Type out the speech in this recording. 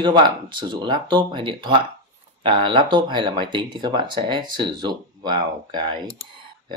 Các bạn sử dụng laptop hay điện thoại, laptop hay là máy tính thì các bạn sẽ sử dụng vào cái.